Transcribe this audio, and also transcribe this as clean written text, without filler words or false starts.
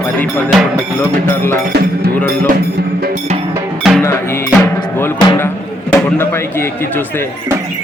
10-11 కిలోమీటర్ల దూరంలో ఉన్న ఈ గోల్కొండ కొండపైకి ఎక్కి చూస్తే.